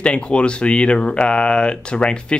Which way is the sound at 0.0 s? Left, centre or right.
Left.